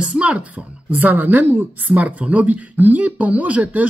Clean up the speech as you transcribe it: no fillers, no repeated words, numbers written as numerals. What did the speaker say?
Smartfon. Zalanemu smartfonowi nie pomoże też